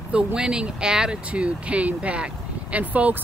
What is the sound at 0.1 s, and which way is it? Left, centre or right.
Speech, centre.